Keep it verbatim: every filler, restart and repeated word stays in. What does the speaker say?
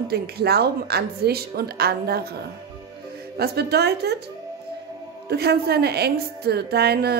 Den Glauben an sich und andere. Was bedeutet, du kannst deine Ängste, deine